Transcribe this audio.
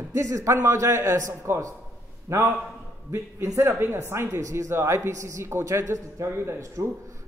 This is Pan Maozhai as, of course. Now, instead of being a scientist, he's the IPCC co-chair, just to tell you that it's true.